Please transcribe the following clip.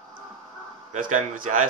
Ich weiß gar nicht, wie sie heißt.